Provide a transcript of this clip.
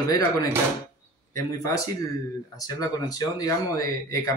Volver a conectar. Es muy fácil hacer la conexión, digamos, de